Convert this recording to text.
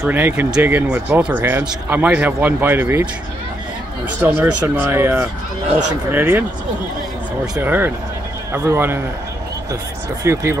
Renee can dig in with both her hands. I might have one bite of each. I'm still nursing my Molson Canadian. And we're still here. And everyone in the few people.